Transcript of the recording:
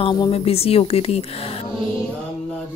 कामों में बिज़ी हो गई थी।